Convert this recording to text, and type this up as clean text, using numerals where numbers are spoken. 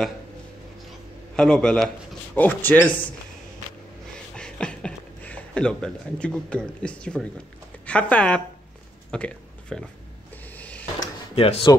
Hello, Bella. Oh, Jess. Hello, Bella. Aren't you a good girl? Yes, you're very good. High five. Okay, fair enough. Yeah, so.